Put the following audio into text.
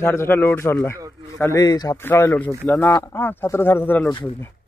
6:30 load ସରିଲା। କାଲି 7ଟା ବେଳେ ଲୋଡ଼ ସରିଥିଲା ନା? ହଁ, 7ଟା 7:30 ଲୋଡ଼ ସରିଥିଲା।